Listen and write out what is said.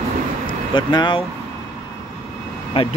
But now I do.